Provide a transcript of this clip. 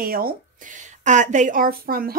Mail. They are from